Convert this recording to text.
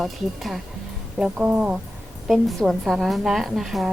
อาทิตย์ค่ะ แล้วก็เป็นสวนสาธารณะนะคะ